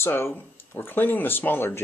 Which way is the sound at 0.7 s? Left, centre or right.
Left.